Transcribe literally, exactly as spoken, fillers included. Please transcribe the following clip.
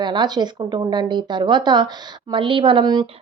అలా చేసుకుంటూ ఉండండి. తర్వాత మళ్ళీ మనం.